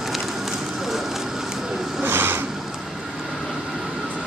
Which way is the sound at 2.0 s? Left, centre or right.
Right.